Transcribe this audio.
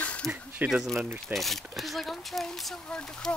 She doesn't understand. She's like, I'm trying so hard to crawl.